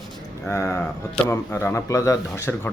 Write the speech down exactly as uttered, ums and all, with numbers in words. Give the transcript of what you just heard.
হত্যা রানা প্লাজা ধসের ঘটনা।